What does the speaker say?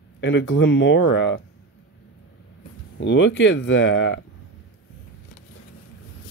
And a Glimmora. Look at that.